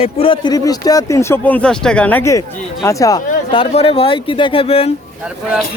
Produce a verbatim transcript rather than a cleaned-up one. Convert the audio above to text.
এই পুরো থ্রি পিসটা তিনশো পঞ্চাশ টাকা নাকি? আচ্ছা, তারপরে ভাই কি দেখাবেন? তারপর।